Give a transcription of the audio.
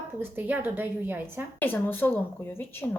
Капусти я додаю яйця, різану соломкою ветчину.